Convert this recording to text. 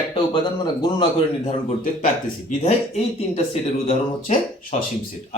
একটা উপাদান আমরা গণনা করে নির্ধারণ করতে পারতেছি, বিধায় এই তিনটা সেটের উদাহরণ হচ্ছে সসীম সেট।